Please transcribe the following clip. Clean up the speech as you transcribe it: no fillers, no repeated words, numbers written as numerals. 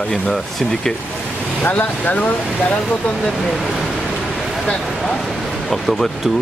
In the Sindicate. October 2,